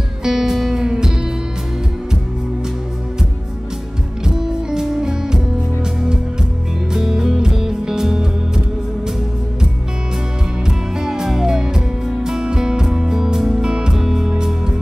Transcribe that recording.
(no speech)